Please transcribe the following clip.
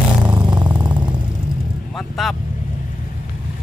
Mantap.